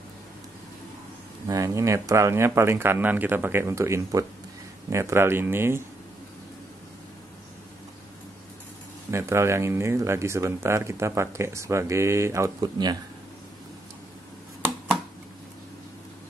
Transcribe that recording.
Nah, ini netralnya paling kanan kita pakai untuk input. Netral ini, netral yang ini lagi sebentar kita pakai sebagai outputnya.